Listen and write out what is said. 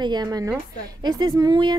Le llama, ¿no? Exacto. Este es muy